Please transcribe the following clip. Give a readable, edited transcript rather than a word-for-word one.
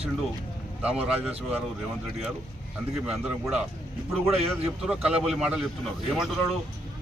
దామోదర రాజనరసింహ గారు, రేవంత్ రెడ్డి గారు. అందుకే మేము అందరం కూడా ఇప్పుడు కూడా ఏదైతే చెప్తున్నారో కళ్ళబొల్లి మాటలు చెప్తున్నారు. ఏమంటున్నాడు?